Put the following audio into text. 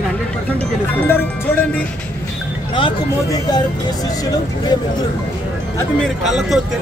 100% గెలుస్తారు. అందరూ చూడండి, నాకు మోదీ గారు ప్రియ శిష్యులు, ప్రియ మిత్రులు, అది మీరు కళ్ళతో.